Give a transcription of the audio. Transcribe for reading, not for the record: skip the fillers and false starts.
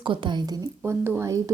ಕೋತಾ ಇದ್ದೀನಿ. ಒಂದು 5.